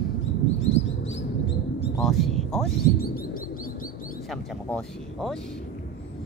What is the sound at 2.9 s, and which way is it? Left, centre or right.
Bird, left.